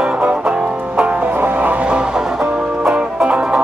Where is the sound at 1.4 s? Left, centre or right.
Right.